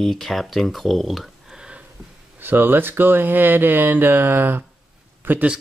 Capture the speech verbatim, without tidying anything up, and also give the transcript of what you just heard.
Captain Cold. So let's go ahead and uh, put this